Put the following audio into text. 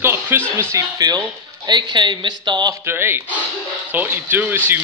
Got a Christmassy feel, aka Mr. After Eight. So what you do is you